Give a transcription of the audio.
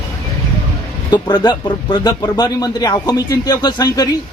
તો પ્રભારી મંત્રી આંખો મીચીને તે વખત સહી કરી.